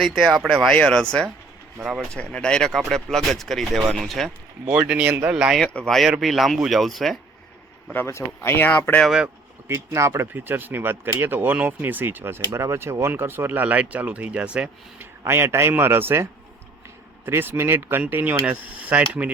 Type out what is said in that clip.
રીતે આપણે વાયર હશે, બરાબર છે? અને ડાયરેક્ટ આપણે પ્લગ જ કરી દેવાનું છે બોર્ડની અંદર. વાયર બી લાંબુ જ આવશે, બરાબર છે? અહીંયા આપણે હવે કીટના આપણે ફીચર્સની વાત કરીએ તો ઓન ઓફની સ્વિચ હશે, બરાબર છે? ઓન કરશો એટલે આ લાઇટ ચાલુ થઈ જશે. અહીંયા ટાઈમર હશે, 30 મિનિટ કન્ટિન્યુ અને 60 મિનિટ.